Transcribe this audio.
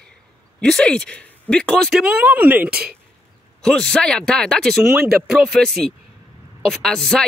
You see it? Because the moment Hosea died, that is when the prophecy of Isaiah.